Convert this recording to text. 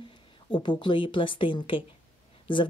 опуклої пластинки.